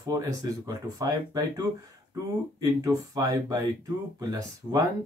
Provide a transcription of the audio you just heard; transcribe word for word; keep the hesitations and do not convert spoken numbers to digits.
four s is equal to five by two, two into five by two plus one.